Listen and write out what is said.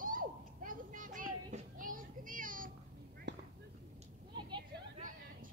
That was not me. That was Camille. Did I get you?